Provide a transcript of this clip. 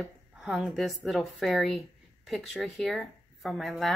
Hung this little fairy picture here from my lamp.